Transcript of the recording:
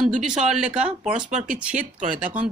দুটি সরলরেখা পরস্পরকে ছেদ করে তখন।